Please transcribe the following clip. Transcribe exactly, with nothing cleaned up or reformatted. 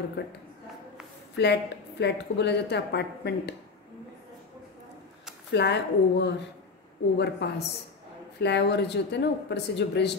Cut. Flat, flat को बोला जाता है apartment. Fly over, overpass, fly over जो होते हैं ना, ऊपर से जो ब्रिज।